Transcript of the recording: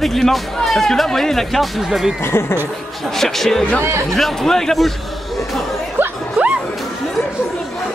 Avec les mains. Parce que là, vous voyez la carte, je l'avais cherchée. Je vais la retrouver avec la bouche. Quoi? Quoi?